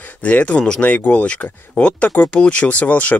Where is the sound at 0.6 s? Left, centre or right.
Left.